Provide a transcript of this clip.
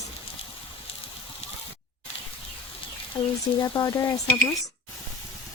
আৰু জিৰা পাউডাৰ এচামুচ।